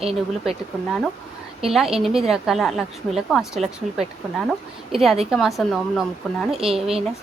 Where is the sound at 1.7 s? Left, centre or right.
Centre.